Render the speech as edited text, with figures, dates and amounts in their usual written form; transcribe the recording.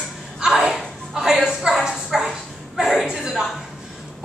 Aye, aye, a scratch, a scratch. Marry, 'tis enough.